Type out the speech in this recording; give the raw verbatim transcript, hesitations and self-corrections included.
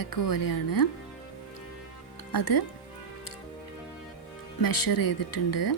പോലെയാണ്. അത് മെഷർ ചെയ്തിട്ടുണ്ട്.